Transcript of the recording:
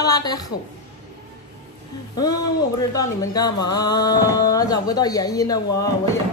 拉在吼。我不知道你们干嘛，找不到原因了，我也。